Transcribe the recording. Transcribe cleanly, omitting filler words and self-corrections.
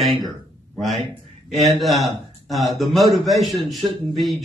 Anger, right? And the motivation shouldn't be